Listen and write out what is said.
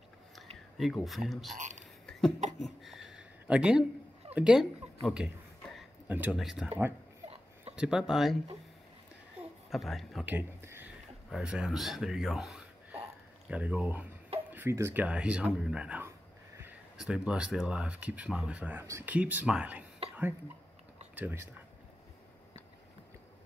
There you go, fams. Again? Again? Okay. Until next time, all right? Say bye-bye. Bye-bye. Okay. All right, fams. There you go. Gotta go feed this guy. He's hungry right now. Stay blessed, stay alive. Keep smiling, fams. Keep smiling. All right. Until next time.